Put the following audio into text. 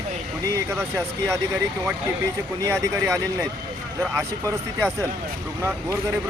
कुणी एखादा शासकीय अधिकारी किंवा TPचे कुणी अधिकारी आलेले नाहीत. जर अशी परिस्थिती असेल, गोरगरीब.